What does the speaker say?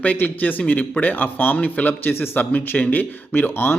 పై click చేసి మీరు ఇప్పుడే ఆ ఫామ్ని ఫిలప్ చేసి సబ్మిట్ చేయండి. మీరు.